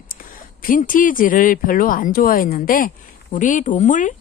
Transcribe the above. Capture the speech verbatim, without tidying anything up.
빈티지를 별로 안 좋아했는데 우리 로물.